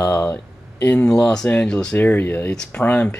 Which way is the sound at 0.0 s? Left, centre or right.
Left.